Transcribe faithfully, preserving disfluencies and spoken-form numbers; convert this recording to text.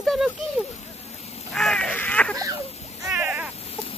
Está loquillo.